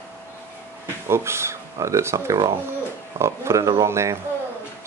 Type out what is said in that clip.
Oops, I did something wrong. Oh, put in the wrong name.